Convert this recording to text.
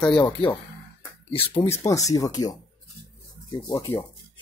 Material aqui, ó. Espuma expansiva aqui, ó. Aqui, ó.